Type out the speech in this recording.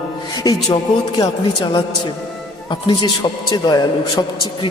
এই জগৎকে আপনি চালাচ্ছেন। আপনি যে সবচেয়ে দয়ালু, সবচেয়ে।